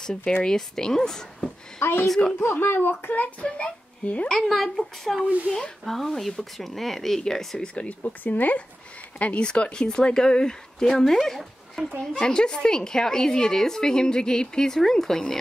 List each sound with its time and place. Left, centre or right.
0.6 s a woman's voice: centre
1.8 s speech: left
2.0 s a woman's voice: centre
2.4 s speech: left
3.4 s a woman's voice: left
4.5 s speech: centre
5.5 s a woman's voice: centre
5.9 s speech: centre
7.2 s a woman's voice: centre
8.0 s speech: left
9.2 s speech: left; by 11.8 s centre
12.0 s a woman's voice: centre